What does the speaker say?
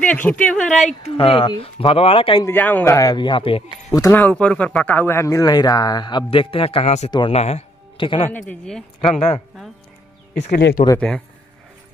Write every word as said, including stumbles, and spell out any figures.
देखते भराई हाँ, भदवारा का इंतजाम हो रहा है अभी यहाँ पे। उतना ऊपर ऊपर पका हुआ है, मिल नहीं रहा है। अब देखते हैं कहाँ से तोड़ना है, ठीक है ना? दीजिए। रंधा हाँ। इसके लिए तोड़ देते हैं।